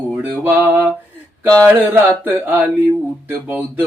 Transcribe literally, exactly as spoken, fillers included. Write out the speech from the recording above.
गोडवा. काळ रात आली उठ बौद्ध.